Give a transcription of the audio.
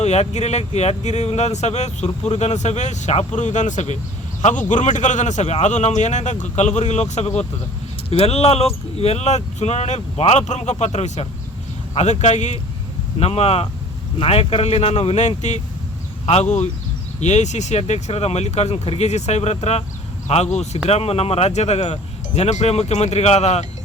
ಯಾದಗಿರಿ ವಿಧಾನಸಭೆ, ಸುರಪುರ ವಿಧಾನಸಭೆ, ಶಾಪುರ ವಿಧಾನಸಭೆ ಹಾಗೂ ಗುರುಮಿಟ್ಕಲ್ ವಿಧಾನಸಭೆ, ಅದು ನಮ್ಮ ಏನಾದ ಕಲಬುರಗಿ ಲೋಕಸಭೆಗೆ ಹೋಗ್ತದೆ. ಇವೆಲ್ಲ ಚುನಾವಣೆಯಲ್ಲಿ ಭಾಳ ಪ್ರಮುಖ ಪಾತ್ರ ವಹಿಸ್ಯಾರ. ಅದಕ್ಕಾಗಿ ನಮ್ಮ ನಾಯಕರಲ್ಲಿ ನಾನು ವಿನಂತಿ ಹಾಗೂ AICC ಅಧ್ಯಕ್ಷರಾದ ಮಲ್ಲಿಕಾರ್ಜುನ್ ಖರ್ಗೆಜಿ ಸಾಹೇಬ್ರ ಹತ್ರ ಹಾಗೂ ನಮ್ಮ ರಾಜ್ಯದ ಜನಪ್ರಿಯ ಮುಖ್ಯಮಂತ್ರಿಗಳಾದ.